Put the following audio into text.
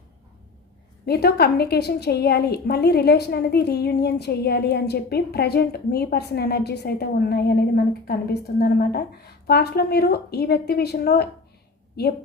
మీతో కమ్యూనికేషన్ చెయ్యాలి, మళ్ళీ రిలేషన్ అనేది రీయూనియన్ చెయ్యాలి అని చెప్పి ప్రజెంట్ మీ పర్సన్ ఎనర్జీస్ అయితే ఉన్నాయి అనేది మనకి కనిపిస్తుంది అనమాట. పాస్ట్లో మీరు ఈ వ్యక్తి విషయంలో.